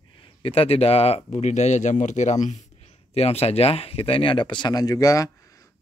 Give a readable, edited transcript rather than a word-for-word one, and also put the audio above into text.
Kita tidak budidaya jamur tiram saja. Kita ini ada pesanan juga.